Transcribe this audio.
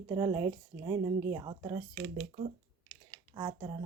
ಈ ಥರ ಲೈಟ್ಸನ್ನ ನಮಗೆ ಯಾವ ಥರ ಶೇಪ್ ಬೇಕೋ ಆ ಥರ.